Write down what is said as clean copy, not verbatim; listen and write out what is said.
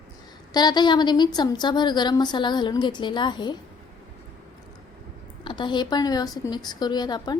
तर आता यामध्ये मी चमचाभर गरम मसाला घालून घेतलेला आहे. आता हे पण व्यवस्थित मिक्स करूयात आपण.